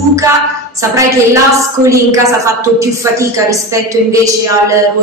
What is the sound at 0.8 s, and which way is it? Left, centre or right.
Speech, centre.